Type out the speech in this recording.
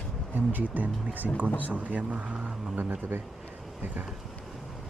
MG10 mixing console Yamaha. Maganda to be. Teka.